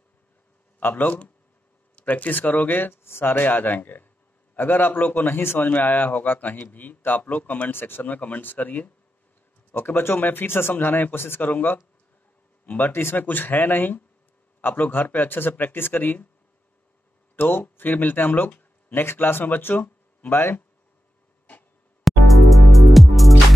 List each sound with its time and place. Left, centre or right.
0.7 s a man's voice: left
9.8 s speech: left
17.4 s speech: left
20.2 s speech: left
22.0 s music: centre